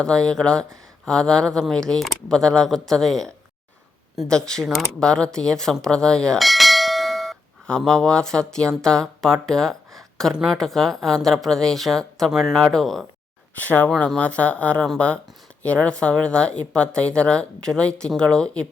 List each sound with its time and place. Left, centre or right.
0.0 s speech: centre
6.4 s clang: centre
10.5 s speech: centre
13.7 s speech: left